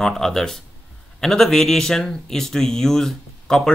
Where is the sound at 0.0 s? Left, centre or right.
Centre.